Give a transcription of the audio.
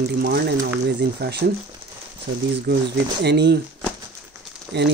Demand and always in fashion. So these goes with any.